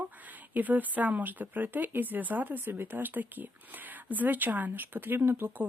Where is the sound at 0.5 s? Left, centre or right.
Right.